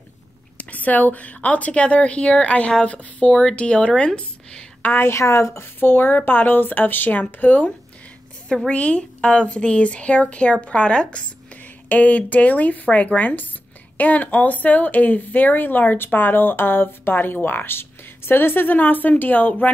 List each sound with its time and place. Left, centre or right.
0.6 s speech: left
5.0 s a woman's voice: left
5.6 s speech: left
8.6 s speech: left